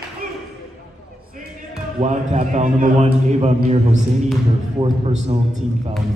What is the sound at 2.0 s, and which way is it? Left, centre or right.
A man's voice, right.